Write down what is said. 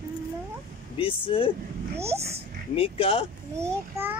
Bismika.